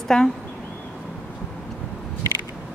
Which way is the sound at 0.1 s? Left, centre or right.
Left.